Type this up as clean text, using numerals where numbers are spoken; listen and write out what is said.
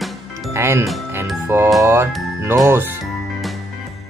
N, N for nose.